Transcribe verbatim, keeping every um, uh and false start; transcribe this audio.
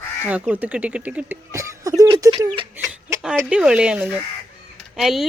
ആ, കൊത്ത് കിട്ടി കിട്ടി കിട്ടി. അത് കൊടുത്തിട്ട് അടിപൊളിയാണിത്. എല്ലാ.